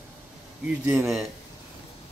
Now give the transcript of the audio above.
You didn't.